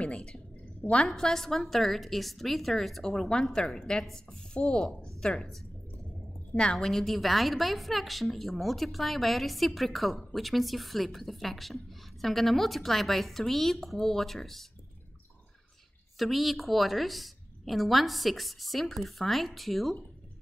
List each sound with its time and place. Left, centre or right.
0.0 s a sound: centre
1.0 s a woman's voice: centre
4.8 s a woman's voice: centre
6.5 s a woman's voice: centre
16.2 s a woman's voice: centre